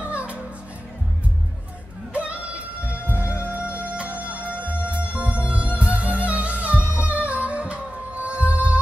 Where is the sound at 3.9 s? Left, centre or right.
Right.